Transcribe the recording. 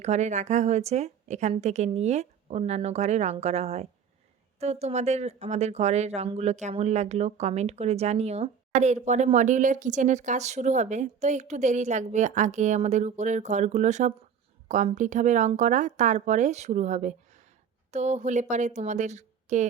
ঘরে রাখা হয়েছে, এখান থেকে নিয়ে অন্যান্য ঘরে রং করা হয়। তো তোমাদের আমাদের ঘরের রঙগুলো কেমন লাগলো কমেন্ট করে জানিও। আর এরপরে মডিউলার কিচেনের কাজ শুরু হবে, তো একটু দেরি লাগবে। আগে আমাদের উপরের ঘরগুলো সব কমপ্লিট হবে রং করা, তারপরে শুরু হবে। তো হলে পারে তোমাদেরকে।